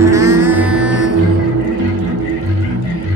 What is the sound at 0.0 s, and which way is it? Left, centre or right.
Music, centre.